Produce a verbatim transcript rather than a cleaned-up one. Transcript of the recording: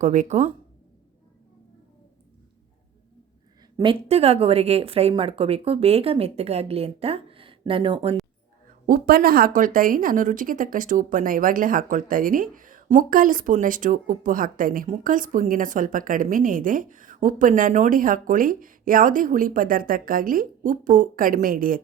ಹಾಕ್ಕೋಬೇಕು. ಮೆತ್ತಗಾಗೋವರೆಗೆ ಫ್ರೈ ಮಾಡ್ಕೋಬೇಕು. ಬೇಗ ಮೆತ್ತಗಾಗಲಿ ಅಂತ ನಾನು ಒಂದು ಉಪ್ಪನ್ನು ಹಾಕ್ಕೊಳ್ತಾ ಇದ್ದೀನಿ. ನಾನು ರುಚಿಗೆ ತಕ್ಕಷ್ಟು ಉಪ್ಪನ್ನು ಇವಾಗಲೇ ಹಾಕ್ಕೊಳ್ತಾ ಇದ್ದೀನಿ. ಮುಕ್ಕಾಲು ಸ್ಪೂನಷ್ಟು ಉಪ್ಪು ಹಾಕ್ತಾಯಿದ್ದೀನಿ. ಮುಕ್ಕಾಲು ಸ್ಪೂನ್ಗಿನ ಸ್ವಲ್ಪ ಕಡಿಮೆನೇ ಇದೆ. ಉಪ್ಪನ್ನು ನೋಡಿ ಹಾಕ್ಕೊಳ್ಳಿ. ಯಾವುದೇ ಹುಳಿ ಪದಾರ್ಥಕ್ಕಾಗಲಿ ಉಪ್ಪು ಕಡಿಮೆ ಹಿಡಿಯುತ್ತೆ.